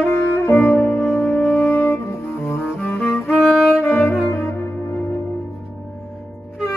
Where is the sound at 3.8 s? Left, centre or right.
Left.